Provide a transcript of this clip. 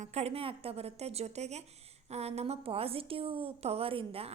ಕಡಿಮೆ ಆಗ್ತಾ ಬರುತ್ತೆ. ಜೊತೆಗೆ ನಮ್ಮ ಪಾಸಿಟಿವ್ ಪವರಿಂದ.